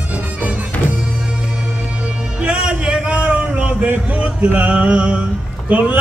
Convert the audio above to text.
Ya llegaron los de Jutla con la